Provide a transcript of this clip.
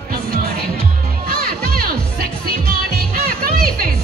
Money. Ah, todos, sexy money. Ah, ¿cómo dices?